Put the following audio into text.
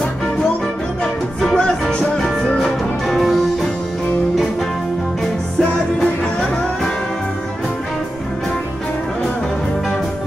Rock and rollin' in that it's a rising shining sun. Saturday night.